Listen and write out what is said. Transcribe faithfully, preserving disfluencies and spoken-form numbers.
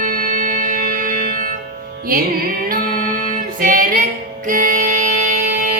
என்னும் செருக்கு.